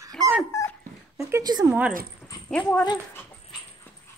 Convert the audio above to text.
Come on. Let's get you some water. You have water?